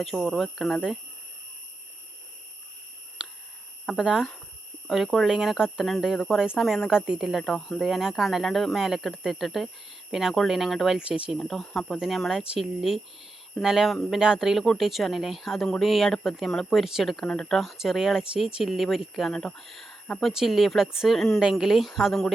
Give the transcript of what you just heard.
ചോറ് വെക്കണത്. അപ്പോൾ ഇതാ ഒരു കൊള്ളി ഇങ്ങനെ കത്തുന്നുണ്ട്. ഇത് കുറേ സമയമൊന്നും കത്തിയിട്ടില്ല കേട്ടോ. ഇത് ഞാൻ ആ കണലാണ്ട് മേലേക്ക് എടുത്തിട്ടിട്ട് പിന്നെ ആ കൊള്ളീനെ അങ്ങോട്ട് വലിച്ചു വെച്ചിരുന്നു കേട്ടോ. അപ്പോൾ ഇതിന് നമ്മളെ ചില്ലി ഇന്നലെ രാത്രിയിൽ കൂട്ടി വെച്ചു പറഞ്ഞില്ലേ, അതും കൂടി ഈ അടുപ്പത്ത് നമ്മൾ പൊരിച്ചെടുക്കുന്നുണ്ട് കേട്ടോ. ചെറിയ ഇളച്ചി ചില്ലി പൊരിക്കുകയാണ് കേട്ടോ. അപ്പോൾ ചില്ലി ഫ്ലെക്സ് ഉണ്ടെങ്കിൽ അതും കൂടി.